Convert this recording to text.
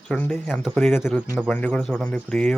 చూడండి ఎంత ఫ్రీగా తిరుగుతుందో బండి కూడా చూడండి ఫ్రీ.